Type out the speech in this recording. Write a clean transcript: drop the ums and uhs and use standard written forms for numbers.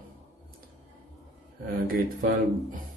Gate valve.